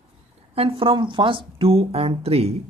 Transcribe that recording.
And from first 2 and 3,